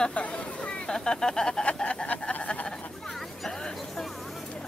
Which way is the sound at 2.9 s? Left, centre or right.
Centre.